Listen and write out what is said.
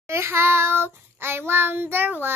How I wonder what.